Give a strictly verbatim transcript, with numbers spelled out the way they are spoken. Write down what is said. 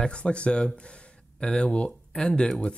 X like so, and then we'll end it with